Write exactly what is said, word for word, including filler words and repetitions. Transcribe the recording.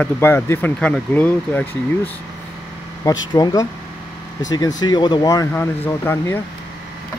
Had to buy a different kind of glue to actually use, much stronger. As you can see, all the wiring harness is all done here.